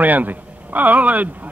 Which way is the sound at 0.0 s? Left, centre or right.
Right.